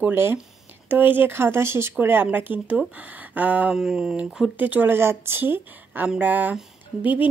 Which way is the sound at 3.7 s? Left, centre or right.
Centre.